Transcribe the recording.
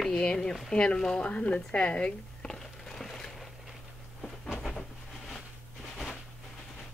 Animal on the tag.